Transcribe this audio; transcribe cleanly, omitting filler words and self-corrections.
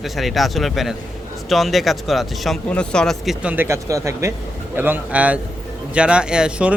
শাড়ি, এটা আঁচলের panel stone দিয়ে কাজ করা আছে, সম্পূর্ণ সরাসকি স্টোন দিয়ে কাজ করা থাকবে। এবং যারা শোরুম।